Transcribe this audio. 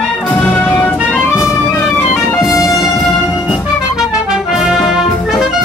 (no speech)